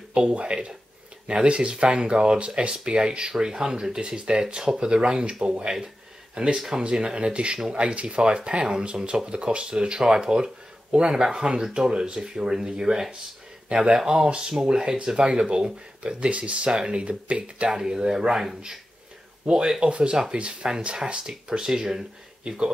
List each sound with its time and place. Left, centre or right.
0.1 s speech: right
17.6 s speech: centre
19.4 s speech: right